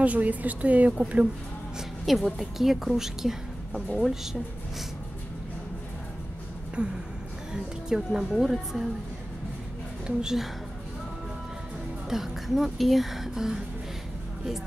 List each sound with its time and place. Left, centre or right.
0.0 s speech: right
2.3 s a woman's voice: centre
6.8 s a woman's voice: right; by 8.8 s centre
10.0 s speech: centre
12.1 s a woman's voice: centre